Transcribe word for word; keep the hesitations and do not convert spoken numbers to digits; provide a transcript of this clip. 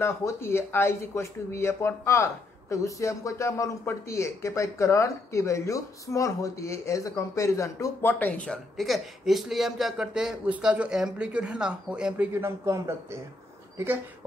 होती है I is equal to V upon R, तो उससे हमको क्या मालूम पड़ती है कि भाई करंट की वैल्यू स्मॉल होती है as a comparison to potential, ठीक है। इसलिए हम क्या करते हैं, उसका जो एम्पलीट्यूड है ना वो एम्पलीट्यूड हम कम रखते हैं, ठीक है।